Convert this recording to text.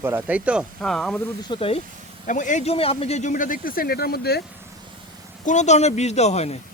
করা, তাই তো? হ্যাঁ, আমাদের উদ্দেশ্য তাই। এবং এই জমি, আপনি যে জমিটা দেখতেছেন, এটার মধ্যে কোনো ধরনের বীজ দেওয়া হয়নি।